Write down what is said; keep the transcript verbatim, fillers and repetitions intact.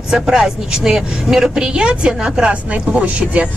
Праздничные мероприятия на Красной площади.